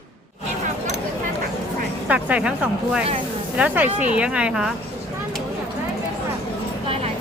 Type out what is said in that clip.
ที่ทำก็คือแค่ตักใส่ ตักใส่ทั้งสองถ้วย แล้วใส่สียังไงคะ ถ้าหนูอยากได้เป็นแบบหลายๆ